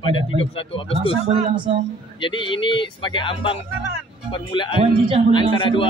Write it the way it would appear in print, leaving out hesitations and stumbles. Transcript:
Pada 31 Agustus. Jadi ini sebagai ambang permulaan antara dua.